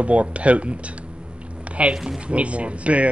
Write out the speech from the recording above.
More potent. Potent A little more misses.